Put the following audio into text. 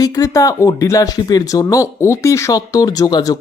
বিক্রেতা ও ডিলারশিপের জন্য অতি সত্বর যোগাযোগ।